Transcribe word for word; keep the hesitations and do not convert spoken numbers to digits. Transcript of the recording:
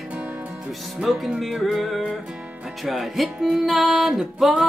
Through smoke and mirror, I tried hitting on the bar.